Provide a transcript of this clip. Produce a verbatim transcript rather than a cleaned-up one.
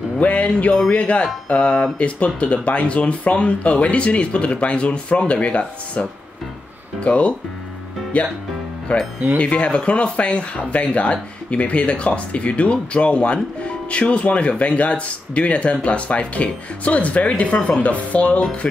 When your rear guard um, is put to the bind zone from... Uh, when this unit is put to the bind zone from the rear guard circle. Yep, correct. Mm. If you have a Chronofang Vanguard, you may pay the cost. If you do, draw one. Choose one of your Vanguards during that turn plus five K. So it's very different from the foil.